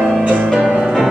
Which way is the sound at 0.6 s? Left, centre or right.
Centre.